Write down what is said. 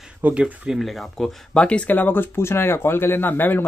वो gift free मिलेगा आपको। बाकी इसके अलावा कुछ पूछना है कॉल कर लेना, मैं मिलूंगा।